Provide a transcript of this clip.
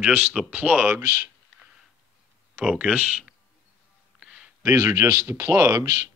Just the plugs. Focus. These are just the plugs.